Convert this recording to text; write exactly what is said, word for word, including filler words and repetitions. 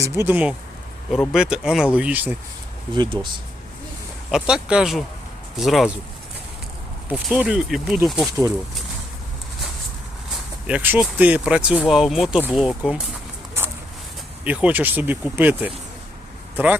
Будемо робити аналогічний відос. А так кажу зразу. Повторюю і буду повторювати. Якщо ти працював мотоблоком і хочеш собі купити трактор,